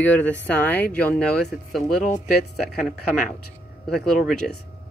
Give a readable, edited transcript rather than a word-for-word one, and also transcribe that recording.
You go to the side, you'll notice it's the little bits that kind of come out with like little ridges.